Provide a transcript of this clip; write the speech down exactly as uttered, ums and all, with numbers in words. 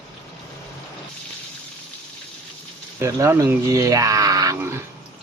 เสร็จแล้วหนึ่งอย่าง